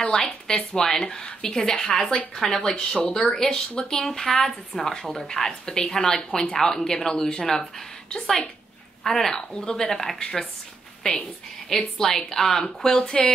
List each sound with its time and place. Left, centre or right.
0.0 s speech: centre
2.7 s speech: centre